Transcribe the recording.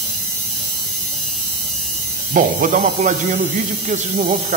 Bom, vou dar uma puladinha no vídeo porque vocês não vão ficar